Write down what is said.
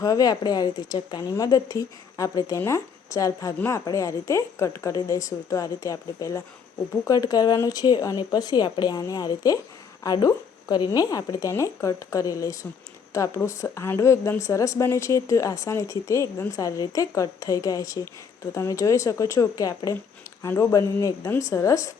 હવે આપણે આ રીતે ચક્કાની મદદથી આપણે તેના ચાર ભાગમાં આપણે આ રીતે કટ કરી દઈશું. તો આ રીતે આપણે પહેલાં ઊભું કટ કરવાનું છે અને પછી આપણે આને આ રીતે આડું કરીને આપણે તેને કટ કરી લઈશું. તો આપણું હાંડવો એકદમ સરસ બને છે, તો આસાનીથી તે એકદમ સારી રીતે કટ થઈ ગયા છે. તો તમે જોઈ શકો છો કે આપણે હાંડવો બનીને એકદમ સરસ.